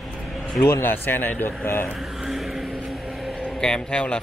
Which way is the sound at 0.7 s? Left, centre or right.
Left.